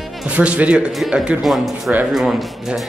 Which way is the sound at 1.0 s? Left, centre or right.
Centre.